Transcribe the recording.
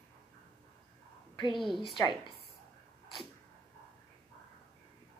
Pretty stripes.